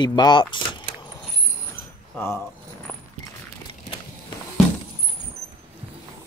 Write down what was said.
Box.